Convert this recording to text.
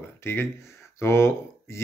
ठीक है जी। तो।